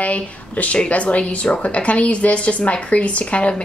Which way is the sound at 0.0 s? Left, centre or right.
Left.